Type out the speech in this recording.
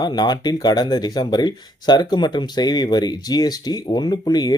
நாட்டில் கடந்த டிசம்பரில் சரக்கு மற்றும் சேவை வரி GST 1.